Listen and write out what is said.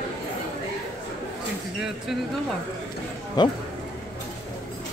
$20. Oh?